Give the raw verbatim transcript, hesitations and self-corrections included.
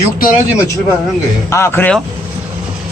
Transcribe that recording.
육 떨어지면 출발하는 거예요. 아, 그래요?